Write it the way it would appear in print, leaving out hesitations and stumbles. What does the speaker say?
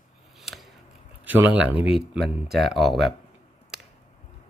ช่วงหลังๆนี่มันจะออกแบบ